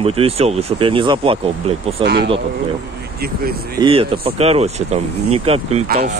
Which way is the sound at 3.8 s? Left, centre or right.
Right.